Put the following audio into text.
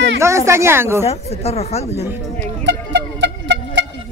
¿Dónde está Ñango? Se está rajando, Ñanguito.